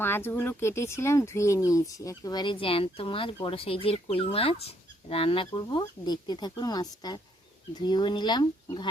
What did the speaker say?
মাছগুলো কেটেছিলাম, ধুয়ে নিয়েছি, একেবারে জ্যান্ত মাছ, বড় সাইজের কই মাছ রান্না করব। দেখতে থাকুন। মাছটা ধুয়েও নিলাম।